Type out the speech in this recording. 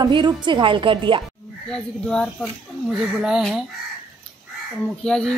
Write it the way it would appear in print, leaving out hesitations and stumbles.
गंभीर रूप से घायल कर दिया। मुखिया जी के द्वार पर मुझे बुलाए हैं और मुखिया जी।